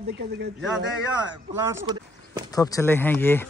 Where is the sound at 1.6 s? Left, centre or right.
Centre.